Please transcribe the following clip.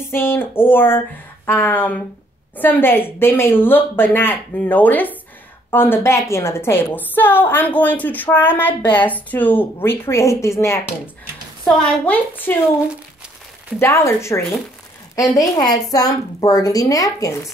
Seen or some that they may look but not notice on the back end of the table. So I'm going to try my best to recreate these napkins. So I went to Dollar Tree and they had some burgundy napkins.